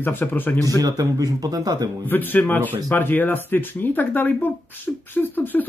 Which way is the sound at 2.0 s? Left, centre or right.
Left.